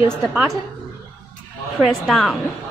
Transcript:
Use the button, press down.